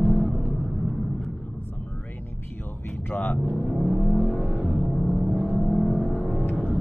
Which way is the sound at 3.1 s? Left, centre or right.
Left.